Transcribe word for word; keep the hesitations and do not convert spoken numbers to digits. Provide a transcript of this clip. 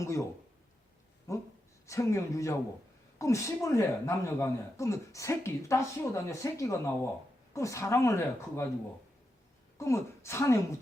거요. 어? 생명 유지하고. 그럼 십을 해, 남녀간에. 그러면 새끼, 다 씌워다녀. 새끼가 나와. 그럼 사랑을 해, 커가지고. 그러면 산에.